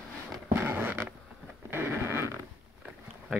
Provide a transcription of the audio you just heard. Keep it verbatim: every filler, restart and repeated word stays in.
I